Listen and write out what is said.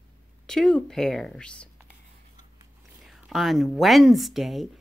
2 pairs. On Wednesday,